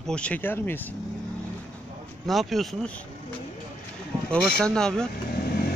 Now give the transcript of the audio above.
Boş çeker miyiz? Ne yapıyorsunuz? Baba sen ne yapıyorsun?